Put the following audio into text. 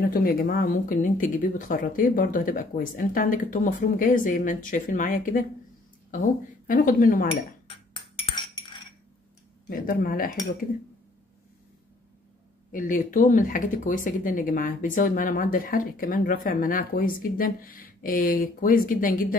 توم يا جماعة ممكن ان انت تجيبيه وتخرطيه برده هتبقى كويس. انت عندك التوم مفروم جاهز زي ما أنتم شايفين معايا كده اهو، هناخد منه معلقه، مقدار معلقه حلوة كده. اللي التوم من الحاجات الكويسة جدا يا جماعة، بتزود معانا معدل الحرق، كمان رافع مناعة كويس جدا، كويس جدا جدا.